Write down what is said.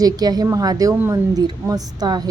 जे की आहे महादेव मंदिर, मस्त आहे.